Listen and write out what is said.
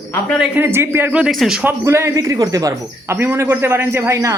আপনারা এখানে যে পেয়ারগুলো দেখছেন সবগুলো আমি বিক্রি করতে পারবো। আপনি মনে করতে পারেন যে ভাই না,